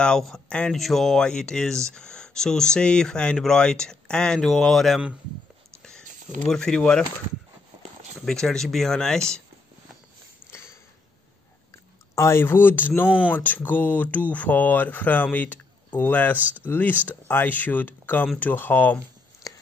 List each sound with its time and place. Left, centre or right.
0.0 s speech: centre
5.8 s whispering: centre
6.5 s speech: centre
8.3 s speech: centre
10.4 s a sound: left
11.7 s speech: left
16.3 s speech: right
16.6 s speech: left